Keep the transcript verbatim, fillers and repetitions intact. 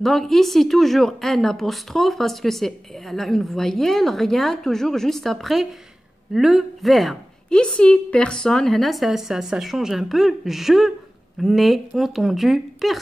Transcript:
Donc ici, toujours un apostrophe parce que c'est elle a une voyelle, rien, toujours juste après le verbe. Ici, personne, هنا ça, ça, ça change un peu. Je n'ai entendu personne.